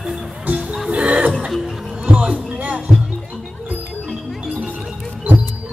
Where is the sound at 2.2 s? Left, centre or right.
Right.